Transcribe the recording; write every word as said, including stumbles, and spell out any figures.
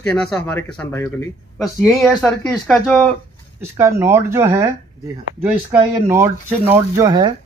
कहना सा हमारे किसान भाइयों के लिए? बस यही है सर कि इसका जो इसका नोट जो है, जी हाँ, जो इसका ये नोट से नोट जो है।